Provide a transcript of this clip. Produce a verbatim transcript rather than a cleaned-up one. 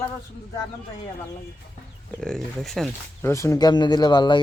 রসুন যদি আনন্দ হইয়া ভালো লাগে। এই যে দেখছেন রসুন কেমনে দিলে ভালো লাগে।